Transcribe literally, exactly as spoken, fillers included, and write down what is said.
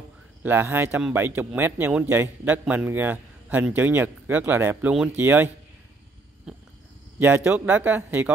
là hai trăm bảy mươi mét nha quý anh chị. Đất mình hình chữ nhật rất là đẹp luôn quý anh chị ơi. Và trước đất á, thì có.